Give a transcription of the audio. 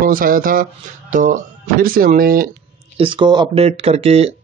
आया था, तो फिर से हमने इसको अपडेट करके।